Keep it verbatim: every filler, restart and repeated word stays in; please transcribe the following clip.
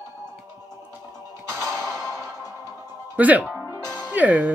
Brazil. Yeah.